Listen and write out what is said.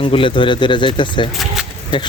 আঙ্গুলে ধরে ধরে যাইতেছে। এক।